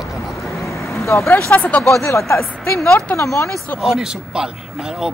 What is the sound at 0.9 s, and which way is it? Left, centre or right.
Vehicle, left.